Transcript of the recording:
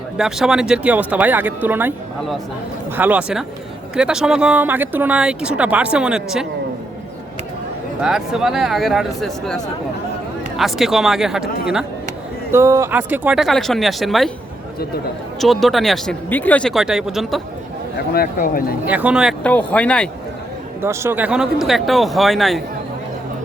ব্যবসা বাণিজ্যের কি অবস্থা ভাই আগের তুলনায়? ভালো আছে। ভালো আছে না? ক্রেতা সমাগম আগের তুলনায় কিছুটা বাড়ছে মনে হচ্ছে। বাড়ছে মানে আগের হাটের চেয়ে আজকে কম। আজকে কম আগের হাটের থেকে না? তো আজকে কয়টা কালেকশন নিয়ে আসছেন ভাই? 14টা। 14টা নিয়ে আসছেন। বিক্রি হয়েছে কয়টা এই পর্যন্ত? এখনো একটাও হয় নাই। এখনও একটাও হয় নাই। দর্শক, এখনও কিন্তু একটাও হয় নাই।